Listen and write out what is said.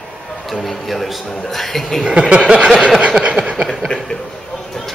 Don't eat yellow snow.